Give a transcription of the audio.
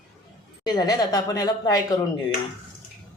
ते झाल्यात, आता आपण याला फ्राय करून घेऊया.